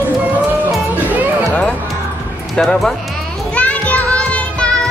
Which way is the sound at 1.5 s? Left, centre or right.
Centre.